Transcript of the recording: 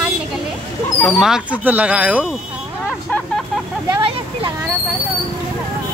निकले। तो मास्क तो लगाए हो। जबरदस्ती लगाना पड़ता।